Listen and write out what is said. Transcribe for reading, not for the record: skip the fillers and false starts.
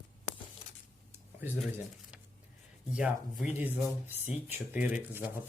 Ось, друзі, я вирізав всі чотири заготовки.